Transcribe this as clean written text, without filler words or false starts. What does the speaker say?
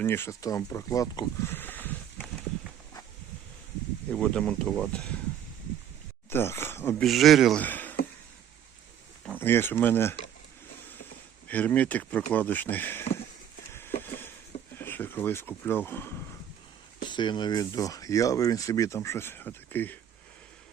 Раніше ставимо прокладку і будемо монтувати. Так, обезжирили. Є у мене герметик прокладочний. Ще колись купляв синові до Яви, він собі там щось отакий.